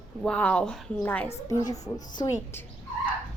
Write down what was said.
Wow, nice, beautiful, sweet.